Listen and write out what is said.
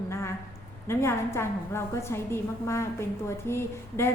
นะคะ น้ำยาล้างจานของเราก็ใช้ดีมากๆ เป็นตัวที่ได้